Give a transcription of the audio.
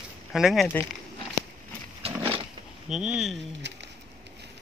Thôi đứng đây đi.